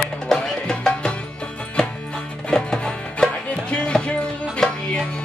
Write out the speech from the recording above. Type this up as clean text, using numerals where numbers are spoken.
Away. And the future the Vivian.